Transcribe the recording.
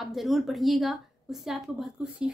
आप ज़रूर पढ़िएगा, उससे आपको बहुत कुछ सीख।